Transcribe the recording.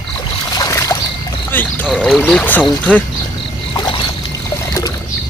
Trời ơi, nước sâu thế.